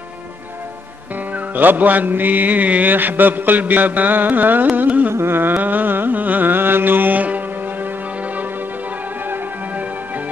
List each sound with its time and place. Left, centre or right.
1.3 s music: right
5.1 s music: right